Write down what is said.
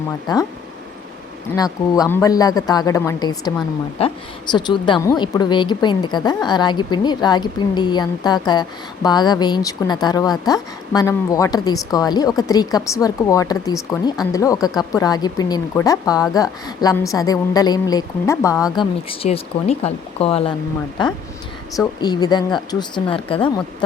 నాకు అంబల్లాగా తాగడం అంటే ఇష్టం అనమాట. సో చూద్దాము, ఇప్పుడు వేగిపోయింది కదా రాగిపిండి. రాగిపిండి అంతా బాగా వేయించుకున్న తర్వాత మనం వాటర్ తీసుకోవాలి. ఒక 3 కప్స్ వరకు వాటర్ తీసుకొని అందులో ఒక కప్పు రాగి పిండిని కూడా బాగా లమ్స్ అదే ఉండలేం లేకుండా బాగా మిక్స్ చేసుకొని కలుపుకోవాలన్నమాట. సో ఈ విధంగా చూస్తున్నారు కదా, మొత్తం.